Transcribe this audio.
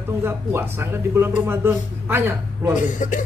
Atau enggak, puasa enggak di bulan Ramadan? Tanya keluarganya.